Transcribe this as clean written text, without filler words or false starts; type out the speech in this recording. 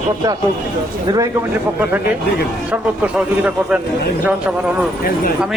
করতে আসুক, নির্বাহী কমিটির পক্ষ থেকে সর্বোচ্চ সহযোগিতা করবেন, এটা হচ্ছে আমার অনুরোধ। আমি।